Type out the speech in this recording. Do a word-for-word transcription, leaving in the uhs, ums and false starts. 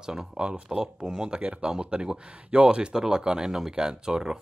Katsonut alusta loppuun monta kertaa, mutta niinku, joo, siis todellakaan en ole mikään Zorro.